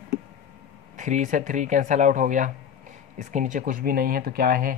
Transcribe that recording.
3 से 3 cancel out हो गया, इसके नीचे कुछ भी नहीं है तो क्या है?